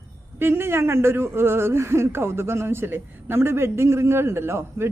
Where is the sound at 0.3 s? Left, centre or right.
Right.